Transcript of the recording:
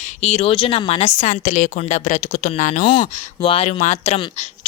ఈ రోజున మనశ్శాంతి లేకుండా బ్రతుకుతున్నాను. వారు మాత్రం.